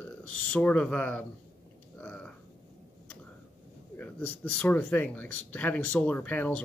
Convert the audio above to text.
Sort of this sort of thing, like having solar panels.